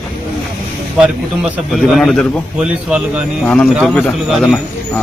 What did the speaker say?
వారి కుటుంబ సభ్యులు కానీ, పోలీసు వాళ్ళు కానీ, గ్రామస్తులు కానీ.